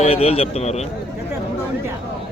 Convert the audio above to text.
25,000 చెప్తున్నారు.